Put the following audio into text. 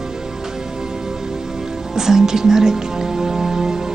Զանգիր Նարեկին։